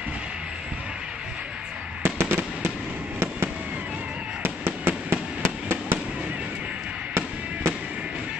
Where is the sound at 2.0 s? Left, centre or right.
Right.